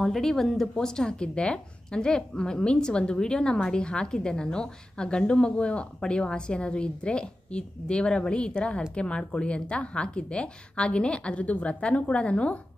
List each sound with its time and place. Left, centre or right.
0.0 s a woman's voice: centre; by 12.5 s left